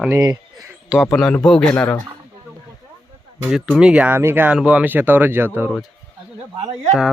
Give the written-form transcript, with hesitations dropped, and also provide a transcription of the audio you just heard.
आणि तो आपण अनुभव घेणार आहोत. म्हणजे तुम्ही घ्या, आम्ही काय अनुभव, आम्ही शेतावरच जेवतो रोज. तर.